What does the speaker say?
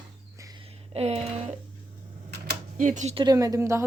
Yetiştiremedim daha.